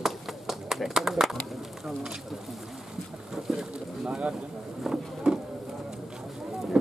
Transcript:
Nagarjuna.